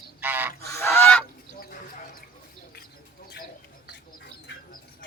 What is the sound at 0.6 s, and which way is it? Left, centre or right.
Goose, centre.